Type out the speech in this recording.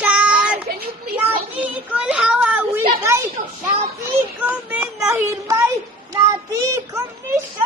نعطيكم الهواء والبي، نعطيكم من نهر المي، نعطيكم.